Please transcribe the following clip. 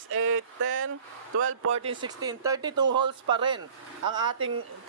8, 10, 12, 14, 16, 32 holes pa rin ang ating.